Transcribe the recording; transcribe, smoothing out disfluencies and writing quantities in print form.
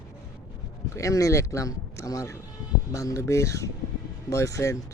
এমনি লিখলাম আমার বান্ধবীর বয়ফ্রেন্ড।